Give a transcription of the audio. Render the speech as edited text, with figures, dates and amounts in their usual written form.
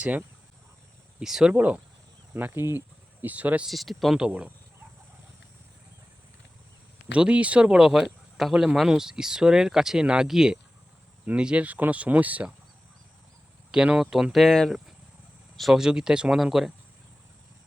ঈশ্বর বড় নাকি ঈশ্বরের সৃষ্টি তন্ত্র বড়? যদি ঈশ্বর বড় হয়, তাহলে মানুষ ঈশ্বরের কাছে না গিয়ে নিজের কোনো সমস্যা কেন তন্ত্রের সহযোগিতায় সমাধান করে?